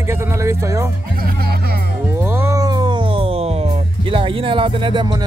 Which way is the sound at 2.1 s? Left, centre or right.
Centre.